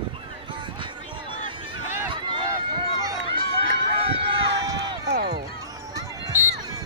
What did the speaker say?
Oh.